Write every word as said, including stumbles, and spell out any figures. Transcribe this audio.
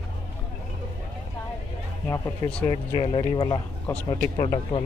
यहाँ पर फिर से एक ज्वेलरी वाला कॉस्मेटिक प्रोडक्ट वाला।